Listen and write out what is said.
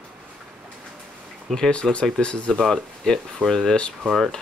Okay, so looks like this is about it for this part.